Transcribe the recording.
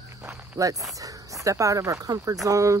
Let's step out of our comfort zone.